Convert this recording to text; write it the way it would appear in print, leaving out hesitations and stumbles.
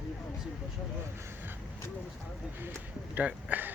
এটা।